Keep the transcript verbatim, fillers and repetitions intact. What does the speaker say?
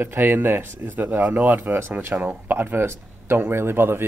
Of paying this is that there are no adverts on the channel, but adverts don't really bother viewers.